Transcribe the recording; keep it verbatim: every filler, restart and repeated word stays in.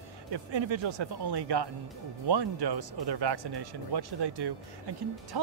If individuals have only gotten one dose of their vaccination, what should they do? And can you tell